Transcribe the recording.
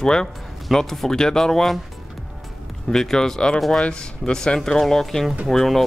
Well, not to forget that one, because otherwise the central locking will not